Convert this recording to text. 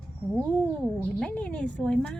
โอ้เห็นไหมนี่นี่สวยมา